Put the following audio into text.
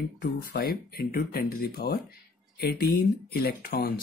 25 into 10 to the power 18 electrons.